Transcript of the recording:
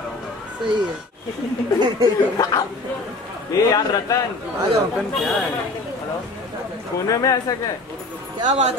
सही है। ये यार रतन, आ जाओ। रतन क्या है कोने में ऐसा क्या है? क्या बात।